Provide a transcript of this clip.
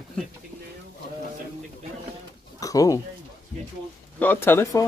Cool. Got a telephone.